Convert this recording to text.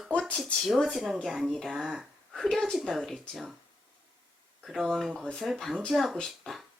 꽃이 지워지는 게 아니라 흐려진다 그랬죠. 그런 것을 방지하고 싶다.